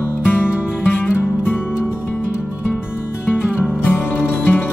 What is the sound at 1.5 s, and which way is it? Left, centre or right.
Music, left.